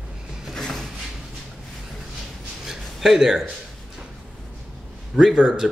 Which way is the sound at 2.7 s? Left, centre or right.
Centre.